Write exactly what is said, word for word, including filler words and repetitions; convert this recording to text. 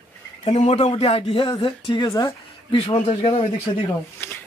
মানে মোটামুটি আইডিয়া আছে, ঠিক আছে, বিশ পঞ্চাশ গ্রাম এদিক সেদিক হয়।